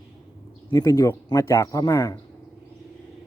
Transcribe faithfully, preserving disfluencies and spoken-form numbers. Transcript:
นี่เป็นหยกมาจากพม่า